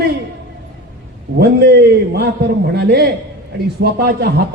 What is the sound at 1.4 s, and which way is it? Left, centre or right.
A man's voice, right.